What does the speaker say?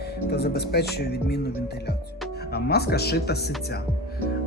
Та забезпечує відмінну вентиляцію. А маска шита з ситця.